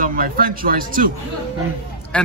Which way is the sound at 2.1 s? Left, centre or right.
Centre.